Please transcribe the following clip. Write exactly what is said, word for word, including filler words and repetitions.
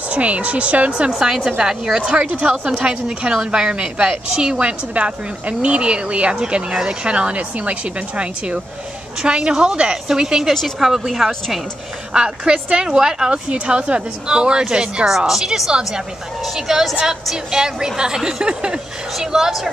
Trained. She's shown some signs of that here. It's hard to tell sometimes in the kennel environment, but she went to the bathroom immediately after getting out of the kennel, and it seemed like she'd been trying to trying to hold it. So we think that she's probably house trained. Uh, Kristen, what else can you tell us about this Oh gorgeous girl? She just loves everybody. She goes up to everybody. She loves her